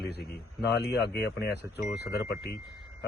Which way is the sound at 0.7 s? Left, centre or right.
Left.